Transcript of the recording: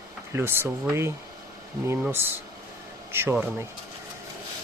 Плюсовий, мінус, чорний.